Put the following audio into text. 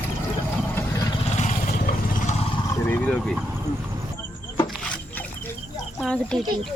ചെറിയ പിലോപ്പി. ആ, കിട്ടി കിട്ടി.